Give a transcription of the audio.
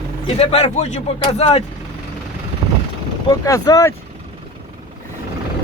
І тепер хочу показати.